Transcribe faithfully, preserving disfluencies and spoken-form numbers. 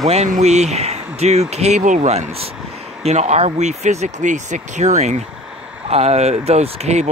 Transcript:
When we do cable runs, you know, are we physically securing uh, those cables?